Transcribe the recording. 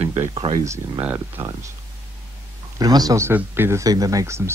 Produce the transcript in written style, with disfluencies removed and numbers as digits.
Think they're crazy and mad at times. But it must also be the thing that makes them.